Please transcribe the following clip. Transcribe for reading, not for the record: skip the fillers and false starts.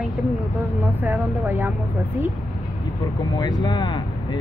20 minutos, no sé a dónde vayamos o así. Y por como es la...